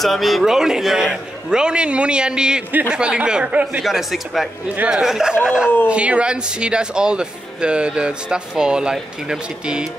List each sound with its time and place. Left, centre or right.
0.0 s speech: centre
3.8 s speech: centre